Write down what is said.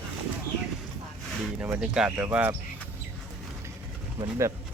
ดีนะบรรยากาศแบบว่า เหมือนแบบ